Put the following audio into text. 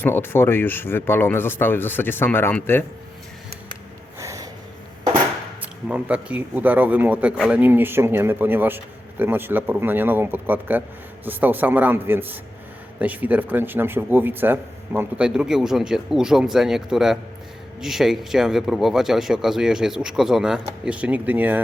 Otwory już wypalone, zostały w zasadzie same ranty. Mam taki udarowy młotek, ale nim nie ściągniemy, ponieważ tutaj macie dla porównania nową podkładkę. Został sam rant, więc ten świder wkręci nam się w głowicę. Mam tutaj drugie urządzenie, które dzisiaj chciałem wypróbować, ale się okazuje, że jest uszkodzone. Jeszcze nigdy nie